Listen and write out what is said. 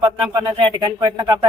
बदनाम करण्याचा या ठिकाणी प्रयत्न करताय.